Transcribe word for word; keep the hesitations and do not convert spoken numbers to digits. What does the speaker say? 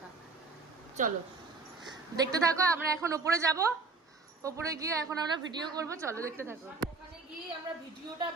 চলো দেখতে থাকো, আমরা এখন ওপরে যাব, ওপরে গিয়ে এখন আমরা ভিডিও করব। চলো দেখতে থাকো। ওখানে গিয়ে আমরা ভিডিওটা।